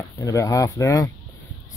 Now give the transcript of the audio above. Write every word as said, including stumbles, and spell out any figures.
In about half an hour.